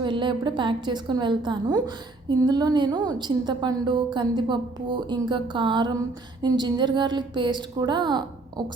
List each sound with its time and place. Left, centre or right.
0.0 s a woman's voice: centre